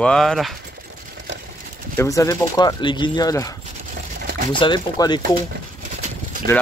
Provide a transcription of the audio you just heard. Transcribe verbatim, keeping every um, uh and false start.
Voilà. Et vous savez pourquoi les guignols, vous savez pourquoi les cons de la